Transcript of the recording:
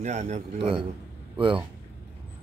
아니요, 그런 거 아니고. 왜요?